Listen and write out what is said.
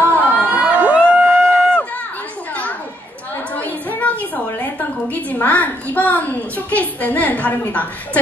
아시죠? 네, 저희 세 명이서 원래 했던 곡이지만 이번 쇼케이스 때는 다릅니다.